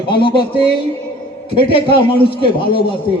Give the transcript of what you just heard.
ভালোবাসে, খেটে খাওয়া মানুষকে ভালোবাসে।